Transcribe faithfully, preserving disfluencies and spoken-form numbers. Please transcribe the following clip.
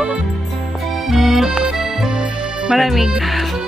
Mm. Malamig.